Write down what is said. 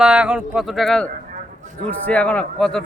এখন কত টাকা জুটছে, এখন কত।